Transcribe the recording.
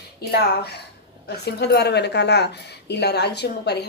ఇలా సింహద్వారం వెనకాల ఇలా రాగి చెంబు పరిహారం.